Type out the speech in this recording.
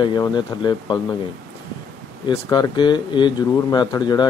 ہیگے اوہنے تھلے پلن گے۔ اس کر کے ایہہ ضرور میتھڈ جیہڑا۔